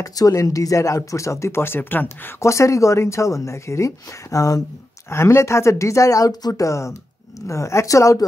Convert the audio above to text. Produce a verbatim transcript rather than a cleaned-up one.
Actual and desired outputs of the perceptron. कसरी गरिन्छ भन्दाखेरि हामीलाई थाहा छ, desire output, actual out.